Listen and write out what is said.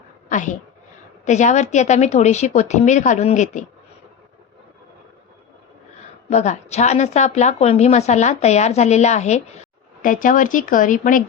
आहे. त्याच्यावरती आता मी थोडीशी कोथिंबीर घालून घेते. बघा, छान असा आपला कोळंबी मसाला तयार झालेला आहे. त्याच्यावरची करी पण.